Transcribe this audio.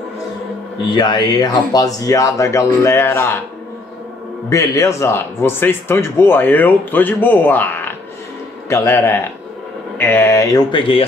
E aí, rapaziada, galera? Beleza? Vocês estão de boa? Eu tô de boa. Galera, eu peguei.